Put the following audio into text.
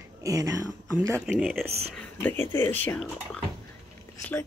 And I'm loving this. Look at this, y'all. Just look.